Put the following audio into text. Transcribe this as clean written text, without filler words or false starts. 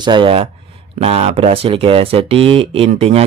Ya. Nah, berhasil guys. Jadi intinya